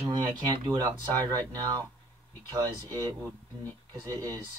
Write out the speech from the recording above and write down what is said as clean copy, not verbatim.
I can't do it outside right now because it is.